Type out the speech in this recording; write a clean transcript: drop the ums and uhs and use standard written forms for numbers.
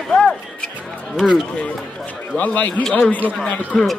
Rude kid. I like, he always looking down the court.